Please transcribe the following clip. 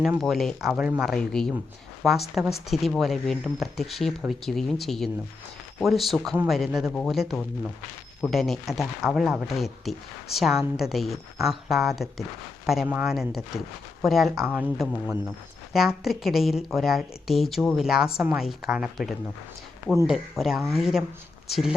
പോലെ അവൾ മറയുകയും വാസ്തവസ്ഥിതി പോലെ വീണ്ടും പ്രത്യക്ഷീഭവിക്കുകയും ചെയ്യുന്നു. ഒരു സുഖം വരുന്നത് പോലെ തോന്നുന്നു. ഉടനെ അതാ അവൾ അവിടെ എത്തി. ശാന്തതയിൽ, ആഹ്ലാദത്തിൽ, പരമാനന്ദത്തിൽ ഒരാൾ ആണ്ടുമുങ്ങുന്നു. രാത്രിക്കിടയിൽ ഒരാൾ തേജോവിലാസമായി കാണപ്പെടുന്നു. ഉണ്ട് ഒരായിരം.